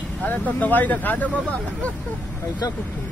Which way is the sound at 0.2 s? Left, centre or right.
Left.